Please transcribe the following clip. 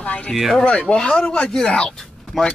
Yeah. All right, well, how do I get out?